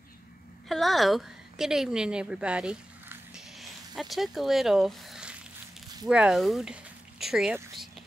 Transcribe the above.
Hello. Good evening, everybody. I took a little road trip.